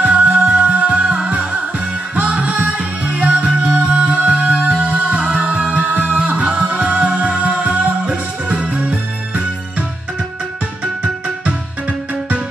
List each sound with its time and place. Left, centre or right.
0.0 s music: right
8.9 s music: right